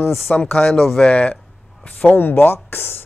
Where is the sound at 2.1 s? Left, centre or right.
Left.